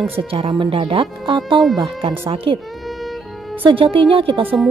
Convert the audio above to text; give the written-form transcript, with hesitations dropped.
Secara mendadak atau bahkan sakit. Sejatinya kita semua